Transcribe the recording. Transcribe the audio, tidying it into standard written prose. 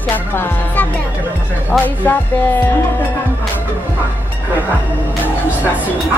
Siapa? Isabel. Oh, Isabel. Kereta menuju stasiun.